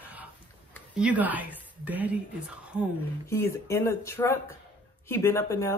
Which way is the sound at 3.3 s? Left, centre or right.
Centre.